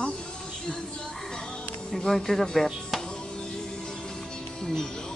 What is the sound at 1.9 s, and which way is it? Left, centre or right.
Speech, centre.